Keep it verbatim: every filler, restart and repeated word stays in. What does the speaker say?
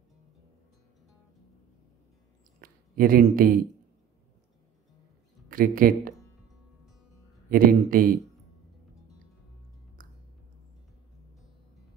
Irinti, cricket, Irinti.